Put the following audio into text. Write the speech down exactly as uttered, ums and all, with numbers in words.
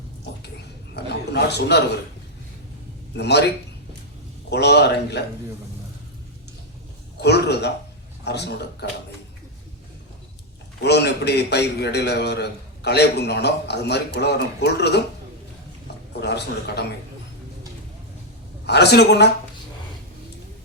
Okay, ஒரு நாள் சொன்னார் அவர், இந்த மாதிரி கொலகாரங்களை கொல்றது தான் அரசனோட கடமை. உழவன் எப்படி பயிர் இடையில ஒரு களையை பிடுங்கினானோ அது மாதிரி கொலகாரன் கொல்றதும் ஒரு அரசனோட கடமை. அரசனை கொன்னா.